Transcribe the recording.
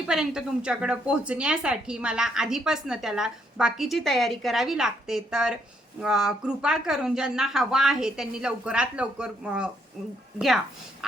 पर्यंत तुमच्याकडं पोहोचण्यासाठी मला आधीपासनं त्याला बाकीची तयारी करावी लागते. तर कृपा करून ज्यांना हवा आहे त्यांनी लवकरात लवकर घ्या.